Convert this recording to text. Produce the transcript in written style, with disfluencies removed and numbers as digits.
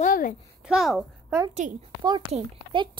11, 12, 13, 14, 15.